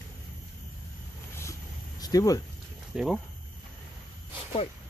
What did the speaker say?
Stable. Stable. It's quite.